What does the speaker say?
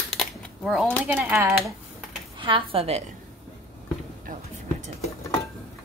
We're only gonna add half of it. Oh, I forgot to.